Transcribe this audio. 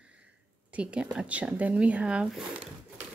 ठीक है। अच्छा, then we have.